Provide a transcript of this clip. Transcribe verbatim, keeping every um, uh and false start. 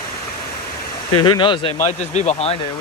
Dude, who knows? They might just be behind it.